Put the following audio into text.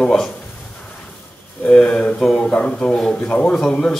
Βάσο. Το Πυθαγόρειο θα δουλεύει.